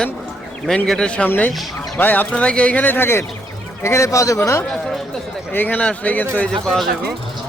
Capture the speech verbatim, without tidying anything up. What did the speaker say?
Main গেটের সামনেই। ভাই, আপনারা কি এইখানেই থাকেন? এখানে পাওয়া যাবে না? এখানে আসলে কিন্তু এই যে পাওয়া যাবে।